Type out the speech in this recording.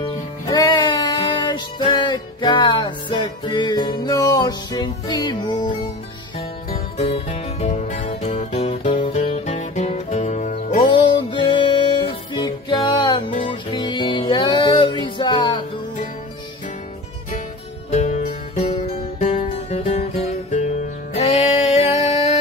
Esta casa que nós sentimos, onde ficamos realizados. É.